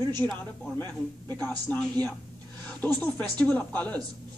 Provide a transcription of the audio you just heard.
Community roundup और मैं हूं विकास नांगिया। दोस्तों, festival of colours.